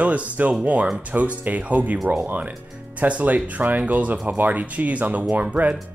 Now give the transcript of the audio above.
Is still warm, toast a hoagie roll on it. Tessellate triangles of Havarti cheese on the warm bread.